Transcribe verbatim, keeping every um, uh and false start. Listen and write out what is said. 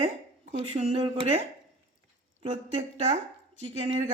খুব সুন্দর করে প্রত্যেকটা চিকেনের।